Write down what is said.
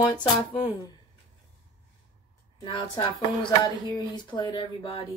Point Typhoon. Now Typhoon's out of here. He's played everybody.